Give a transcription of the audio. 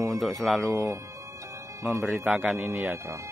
Untuk selalu memberitakan ini ya, Cok.